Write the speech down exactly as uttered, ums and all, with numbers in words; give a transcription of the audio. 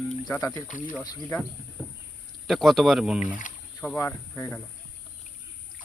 যাতায়াতের খুবই অসুবিধা। এটা কতবার বন্যা? সবার হয়ে গেল।